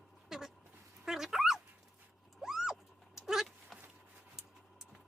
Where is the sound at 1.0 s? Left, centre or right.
Centre.